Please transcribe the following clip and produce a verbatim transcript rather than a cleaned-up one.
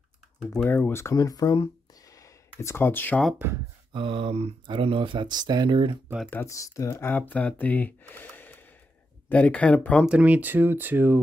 where it was coming from. It's called Shop. Um, I don't know if that's standard, but that's the app that they that it kind of prompted me to to.